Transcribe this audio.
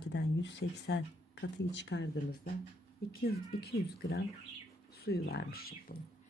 180 katıyı çıkardığımızda 200 gram suyu varmış bunun.